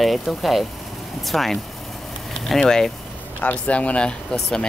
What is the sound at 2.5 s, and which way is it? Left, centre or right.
Speech, centre.